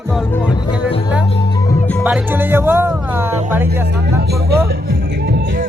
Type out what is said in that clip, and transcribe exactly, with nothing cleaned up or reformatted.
অল্প হোলি খেলে নিলাম, বাড়ি চলে যাবো। বাড়ি গিয়ে স্নান করবো।